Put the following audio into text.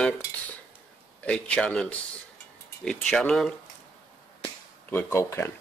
Connect 8 channels, each channel to a Coke can.